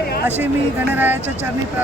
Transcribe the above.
अशी मी गणरायाच्या चरणी.